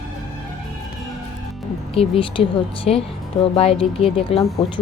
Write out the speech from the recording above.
কি বৃষ্টি হচ্ছে। তো বাইরে গিয়ে দেখলাম প্রচুর।